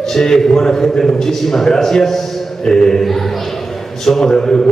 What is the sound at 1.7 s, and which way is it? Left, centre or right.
A man's voice, centre.